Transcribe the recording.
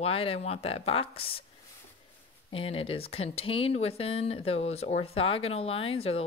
Wide I want that box. And it is contained within those orthogonal lines, or the